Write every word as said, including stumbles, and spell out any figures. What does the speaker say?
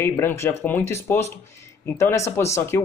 Rei branco já ficou muito exposto. Então nessa posição aqui,